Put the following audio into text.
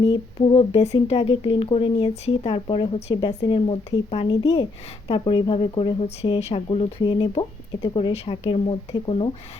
আমি পুরো বেসিনটা আগে ক্লিন করে নিয়েছি, তারপরে হচ্ছে বেসিনের মধ্যেই পানি দিয়ে তারপর এইভাবে করে হচ্ছে শাকগুলো ধুয়ে নেব। এতে করে শাকের মধ্যে কোনো